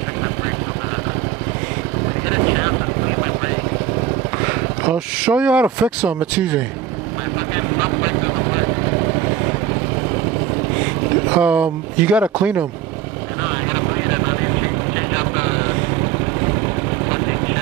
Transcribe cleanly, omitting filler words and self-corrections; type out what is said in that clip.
I'll show you how to fix them. It's easy. My fucking front brake doesn't work. You gotta clean them. I know, I gotta bleed and I need to change out the fucking shit.